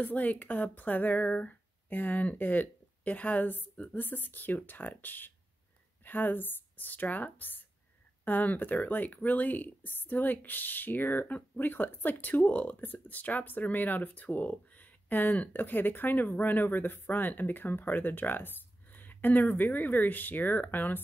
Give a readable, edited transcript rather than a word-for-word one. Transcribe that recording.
It's like a pleather, and it has, this is cute touch. It has straps, but they're like really, they're like sheer, what do you call it? It's like tulle. It's straps that are made out of tulle. And okay, they kind of run over the front and become part of the dress. And they're very, very sheer.